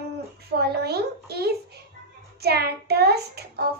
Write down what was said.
Following is charters of